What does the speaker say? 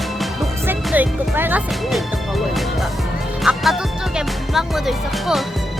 녹색도 있고 빨간색도 있던 거 보니까. 아까 저쪽에 문방구도 있었고.